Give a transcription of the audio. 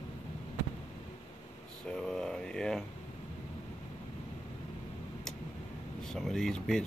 So yeah. Some of these bits.